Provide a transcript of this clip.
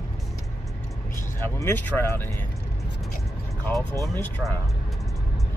We just have a mistrial then. Call for a mistrial.